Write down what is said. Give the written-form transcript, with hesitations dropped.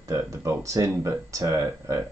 bolts in, but